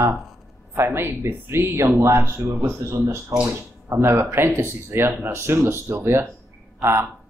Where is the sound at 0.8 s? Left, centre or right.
Right.